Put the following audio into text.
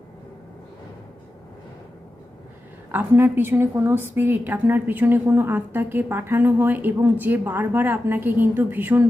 আপনার পিছনে কোনো স্পিরিট, আপনার পিছনে কোনো আত্মাকে পাঠানো হয় এবং যে বারবার আপনাকে কিন্তু ভীষণ।